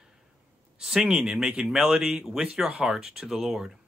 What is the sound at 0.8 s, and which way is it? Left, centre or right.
Speech, centre.